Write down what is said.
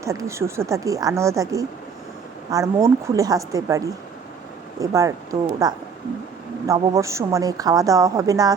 থাকি, সুস্থ থাকি, আনন্দ থাকি, আর মন খুলে হাসতে পারি। এবার তো নববর্ষ মানে খাওয়া দাওয়া হবে না।